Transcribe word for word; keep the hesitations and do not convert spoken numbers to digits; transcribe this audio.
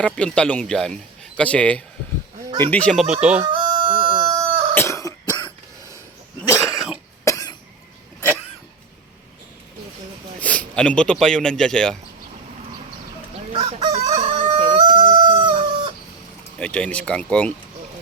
Sarap yung talong dyan kasi hindi siya mabuto. Anong buto pa yun nandyan siya? Ano sa pizza, Chinese kangkong. Eh, Chinese kangkong.